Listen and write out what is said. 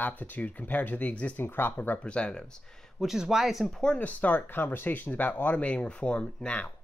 Aptitude compared to the existing crop of representatives, which is why it's important to start conversations about automating reform now.